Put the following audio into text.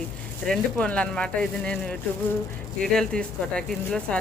రెండు ఫోన్లు అనమాట. ఇది నేను యూట్యూబ్ వీడియోలు తీసుకోవటానికి ఇందులో.